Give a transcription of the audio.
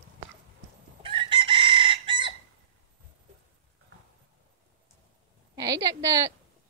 Hey, Duck Duck.